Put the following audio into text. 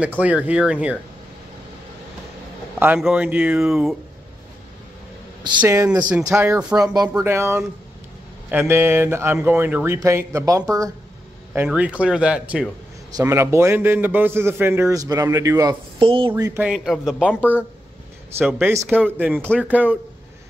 The clear here and here. I'm going to sand this entire front bumper down, and then I'm going to repaint the bumper and re-clear that too. So I'm going to blend into both of the fenders, but I'm going to do a full repaint of the bumper. So base coat, then clear coat.